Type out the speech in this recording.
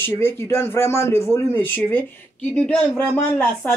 Cheveux, qui donne vraiment le volume des cheveux, qui nous donne vraiment la.